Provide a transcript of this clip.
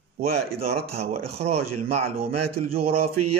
وإدارتها وإخراج المعلومات الجغرافية.